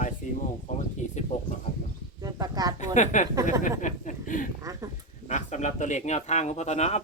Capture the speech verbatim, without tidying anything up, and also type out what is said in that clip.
ายสี่โมงของวันที่สิบหกนะครับเนาะ จนประกาศผล นะสำหรับตัวเลขแนวทางของพ่อถนอม